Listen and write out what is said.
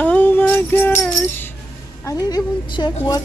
Oh my gosh. I didn't even check what.